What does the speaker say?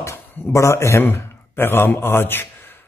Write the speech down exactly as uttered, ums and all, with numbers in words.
बड़ा अहम पैगाम आज।